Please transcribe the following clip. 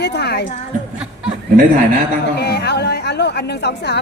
ได้ถ่าย ยังไม่ได้ถ่ายนะตั้งกล้อง โอเคเอาเลยเอาลูกอันหนึ่งสองสาม